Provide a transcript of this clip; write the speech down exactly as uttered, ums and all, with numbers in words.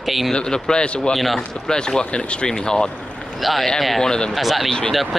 Game. The, the players are working. You know. The players are working extremely hard. Every Uh, yeah, one of them is exactly. The